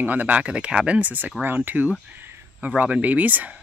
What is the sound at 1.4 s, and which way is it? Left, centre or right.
Speech, right.